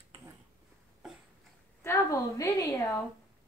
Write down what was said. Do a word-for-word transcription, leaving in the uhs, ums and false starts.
Double video.